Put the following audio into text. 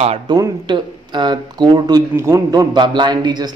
Don't blindly just